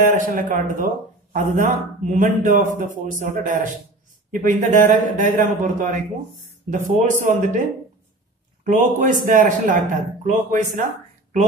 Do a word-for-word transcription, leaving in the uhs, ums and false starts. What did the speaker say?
டைரக்ஷனில் காட்டுதோ அதுதான் moment of the ஃபோர்ஸோட direction. இப்போ இந்த டயக்ராமை பொறுத்த வரைக்கும் இந்த ஃபோர்ஸ் வந்துட்டு க்ளோக் வைஸ் டைரக்ஷனில் ஆக்ட் ஆகுது. க்ளோக் வைஸ்னா.